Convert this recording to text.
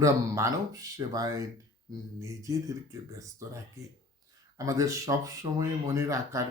আমরা মানব সেবায় নিজেদেরকে ব্যস্ত রাখি। আমাদের সব সময় মনে রাখার।